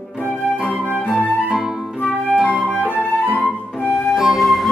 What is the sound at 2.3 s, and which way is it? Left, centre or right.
Flute, centre.